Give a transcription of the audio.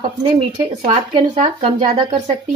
अपने मीठे स्वाद के अनुसार कम ज़्यादा कर सकती।